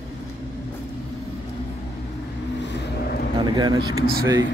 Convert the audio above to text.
And again, as you can see,